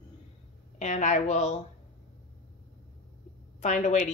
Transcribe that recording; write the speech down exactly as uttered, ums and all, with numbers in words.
And I will find a way to